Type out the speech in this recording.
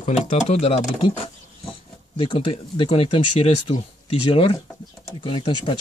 Conectat-o de la butuc. Deconectăm și restul tijelor. Deconectăm și pe